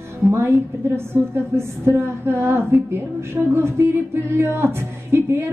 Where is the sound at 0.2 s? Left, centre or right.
Right.